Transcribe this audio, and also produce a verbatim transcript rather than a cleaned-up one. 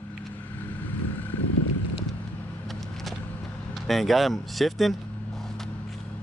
Dang, got him shifting.